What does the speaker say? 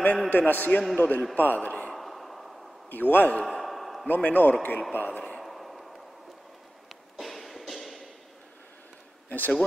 Naciendo del Padre, igual, no menor que el Padre. En